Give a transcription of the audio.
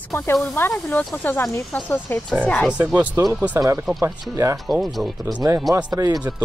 Conteúdo maravilhoso com seus amigos nas suas redes sociais. Se você gostou, não custa nada compartilhar com os outros, né? Mostra aí, editor.